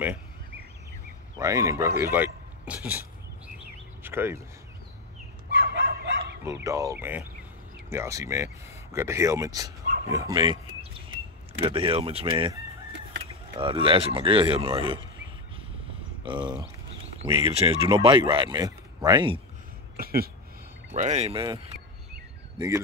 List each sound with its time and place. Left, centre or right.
1.4 s speech: centre
3.5 s a sound: centre
5.5 s chicken: right
6.4 s speech: centre
10.1 s a sound: centre
11.6 s speech: right
13.6 s speech: right
16.3 s speech: centre
20.0 s speech: right